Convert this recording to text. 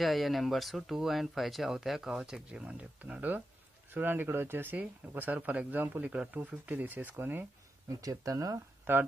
అయ్యే numbers 2 and 5 అవుతాయా కావా చెక్ చేయమని చెప్తున్నాడు. చూడండి, ఇక్కడ వచ్చేసి ఒకసారి ఫర్ ఎగ్జాంపుల్ ఇక్కడ 250 తీసేసుకొని మీకు చెప్తాను. థర్డ్.